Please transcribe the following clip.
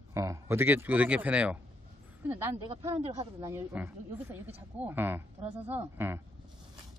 어떻게 편해요? 근데 난 내가 편한 대로 하거든. 난 여기서 이렇게 잡고 돌아서서.